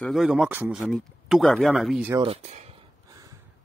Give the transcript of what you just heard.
Selle toidu maksumus on tugev jäme 5 eurot.